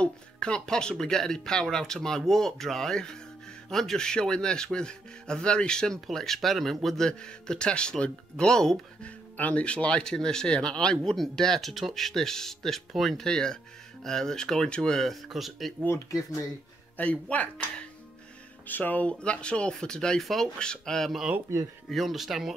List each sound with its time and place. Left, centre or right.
0.0 s speech: centre
5.9 s speech: centre
7.1 s speech: centre
13.3 s speech: centre
15.2 s speech: centre
16.9 s speech: left
19.0 s speech: left
20.2 s speech: centre
20.5 s speech: centre
21.9 s speech: centre